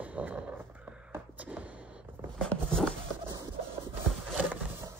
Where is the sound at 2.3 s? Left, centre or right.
Centre.